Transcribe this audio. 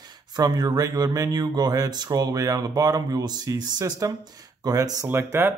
From your regular menu, go ahead, scroll all the way down to the bottom. We will see System. Go ahead, select that.